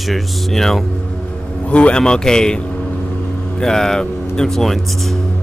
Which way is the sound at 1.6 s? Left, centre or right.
Left.